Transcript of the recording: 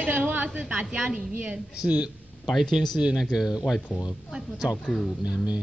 的话是打家里面。是白天是那个外婆照顾妹妹。